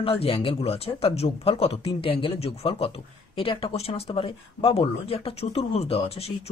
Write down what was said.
যে অ্যাঙ্গেলগুলো আছে তার যোগফল কত, তিনটে অ্যাঙ্গেলের যোগফল কত, এটা একটা কোশ্চেন আসতে পারে। বা বললো যে একটা চতুর্ভুজ দেওয়া আছে, সেই